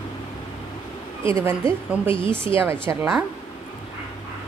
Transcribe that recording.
இது வந்து ரொம்ப ஈஸியாக வச்சிடலாம்.